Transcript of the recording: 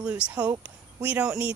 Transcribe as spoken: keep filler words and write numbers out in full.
Lose hope. We don't need